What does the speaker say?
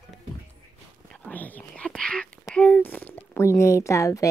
We need the cactus. We need the.